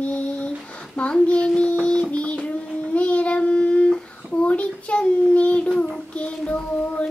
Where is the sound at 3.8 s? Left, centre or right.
Centre.